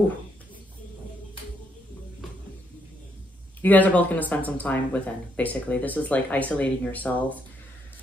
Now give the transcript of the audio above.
Ooh. You guys are both going to spend some time within, basically. This is like isolating yourselves.